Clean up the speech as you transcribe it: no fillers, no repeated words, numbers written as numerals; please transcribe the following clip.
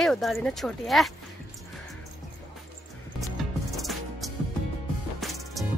उधर ना छोटी है।